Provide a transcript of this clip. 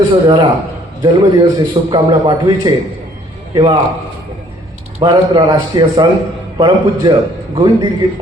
દ્વારા જન્મદિવસની શુભકામના પાઠવી છે એવા ભારતના રાષ્ટ્રીય સંત પરમ પૂજ્ય ગોવિંદ.